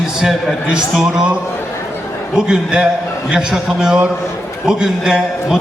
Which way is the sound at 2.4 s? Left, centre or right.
Centre.